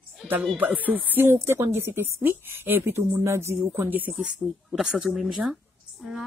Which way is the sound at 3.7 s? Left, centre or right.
Right.